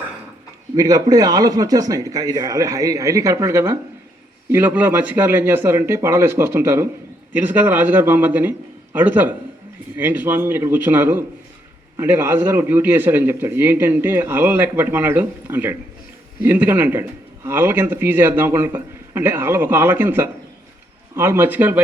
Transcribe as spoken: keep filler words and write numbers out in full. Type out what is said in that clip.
వీడికి అప్పుడే ఆలోచన వచ్చేస్తున్నాయి. ఇది ఇది high highly corrupted కదా. ఈ లోపల మత్స్యకారులు ఏం చేస్తారంటే పడవలు వేసుకొస్తుంటారు. తెలుసు కదా రాజుగారు బామ్మద్దని. అడుగుతారు, ఏంటి స్వామి మీరు ఇక్కడ కూర్చున్నారు అంటే, రాజుగారు డ్యూటీ చేశాడని చెప్తాడు. ఏంటంటే అలలు లెక్క పెట్టమన్నాడు అంటాడు. ఎందుకని అంటాడు. అలకింత ఫీజు వేద్దాం అనుకున్న అంటే అల ఒక అలకింత వాళ్ళు మత్స్యకారులు.